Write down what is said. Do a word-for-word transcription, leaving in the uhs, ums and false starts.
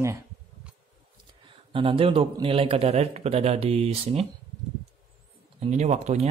Nah, nanti untuk nilai kadar air berada di sini. Dan ini waktunya.